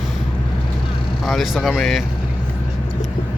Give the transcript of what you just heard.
Alis na kami.